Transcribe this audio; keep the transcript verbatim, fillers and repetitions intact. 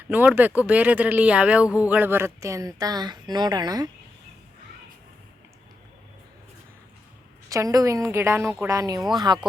ನೋಡಬೇಕು ಬೇರೆದ್ರಲ್ಲಿ ಯಾವ್ಯಾವ ಹೂಗಳು ಬರುತ್ತೆ ಅಂತ ನೋಡೋಣ. ಚೆಂಡು ಹೂವಿನ ಗಿಡನೂ ಕೂಡ ನೀವು ಹಾಕೋ.